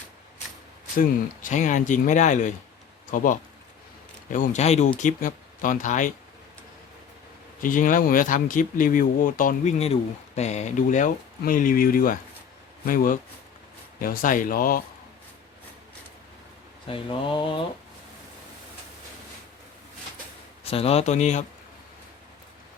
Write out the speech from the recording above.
ซึ่งใช้งานจริงไม่ได้เลย เขาบอก เดี๋ยวผมจะให้ดูคลิปครับตอนท้าย จริงๆแล้วผมจะทำคลิปรีวิวตอนวิ่งให้ดู แต่ดูแล้วไม่รีวิวดีกว่า ไม่ work เดี๋ยวใส่ล้อ ใส่ล้อตัวนี้ครับ